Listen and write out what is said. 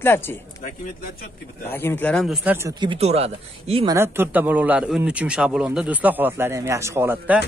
Dokumentlar чётко bitadi. Dokumentlar ham, do'stlar, чётко bitaveradi. И mana to'rtta balonlar 13 yumshoq balonda, do'stlar, holatlari ham yaxshi holatda.